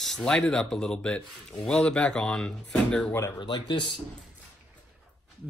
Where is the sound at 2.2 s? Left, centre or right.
Centre.